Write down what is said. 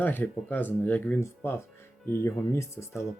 Далі показано, як він впав, і його місце стало.